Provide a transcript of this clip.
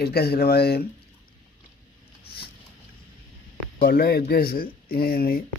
Color.